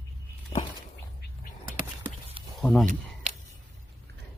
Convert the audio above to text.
ค่อน้อย